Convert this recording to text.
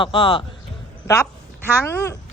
ก็ รับทั้ง